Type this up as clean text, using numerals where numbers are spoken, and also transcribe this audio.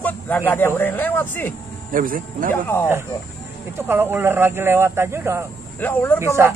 Lah nggak ada yang berani lewat sih. Ya bisa. Kenapa? Ya Allah. Itu kalau ular lagi lewat aja udah. Lah ular kalau